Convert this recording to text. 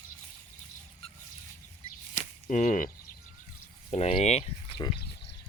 ไปไหน